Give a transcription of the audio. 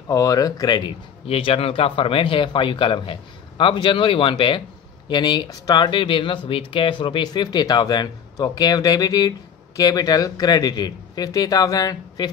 और क्रेडिट। ये जर्नल का फॉर्मेट है, 5 कॉलम है। अब जनवरी 1 पे यानी started business with cash ₹50,000, तो cash debited, capital credited, 50,000।